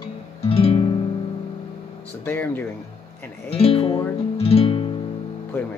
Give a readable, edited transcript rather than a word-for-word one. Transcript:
So there I'm doing an A chord, putting my